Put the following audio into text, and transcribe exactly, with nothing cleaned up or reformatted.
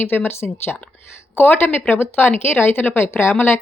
విమర్శించారు. కూటమి ప్రభుత్వానికి రైతులపై ప్రేమ లేక.